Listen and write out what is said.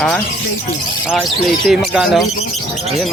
Ha? Ah, slaty, magkano? Ayun.